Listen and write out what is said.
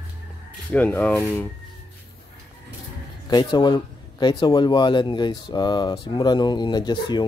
Yun, kahit sa walwalan guys, simula nung in-adjust yung